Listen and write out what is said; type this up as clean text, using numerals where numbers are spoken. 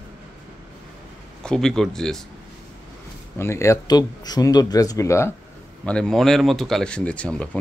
খুবই গর্জিয়াস, মানে এত সুন্দর ড্রেসগুলা, মানে মনের মতো কালেকশন দিচ্ছি আমরা।